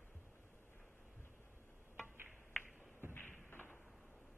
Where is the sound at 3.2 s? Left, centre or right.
Left.